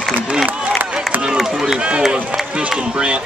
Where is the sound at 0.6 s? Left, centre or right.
Right.